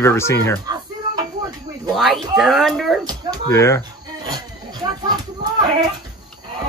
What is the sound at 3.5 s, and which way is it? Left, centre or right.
Speech, centre.